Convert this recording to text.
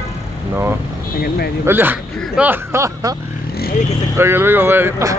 No. En el medio. En el mismo medio.